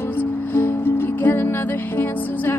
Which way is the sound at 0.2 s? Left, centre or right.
Left.